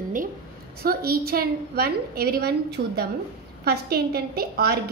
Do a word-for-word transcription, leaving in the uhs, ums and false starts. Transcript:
So each and one every one చూద్దాము. First ఏంటంటే R.